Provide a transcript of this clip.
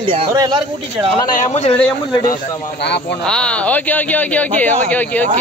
எல்லாருக்கும் ஊட்டிட்டடா. அண்ணா, என் மூஞ்சில எடு, என் மூஞ்சில எடு. Okay okay okay okay okay okay okay.